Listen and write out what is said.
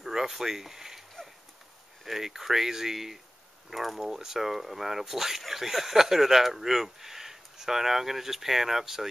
Roughly a crazy normal amount of light coming out of that room. So now I'm going to just pan up so